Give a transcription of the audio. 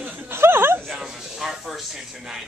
Ladies and gentlemen, our first hint tonight.